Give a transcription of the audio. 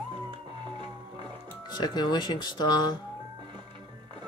Second wishing star.